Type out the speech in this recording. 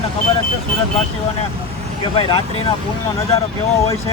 ખબર જ છે સુરતવાસીઓને કે ભાઈ, રાત્રિના પુલનો નજારો કેવો હોય છે.